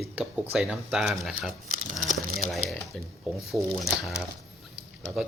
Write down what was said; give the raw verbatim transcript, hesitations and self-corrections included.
กระปุกใส่น้ำตาลนะครับอ่านี่อะไรเป็นผงฟูนะครับ แล้วก็